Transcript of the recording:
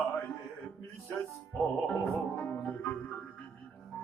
Місяць повний.